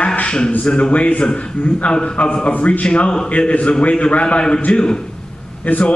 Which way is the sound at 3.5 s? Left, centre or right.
Left.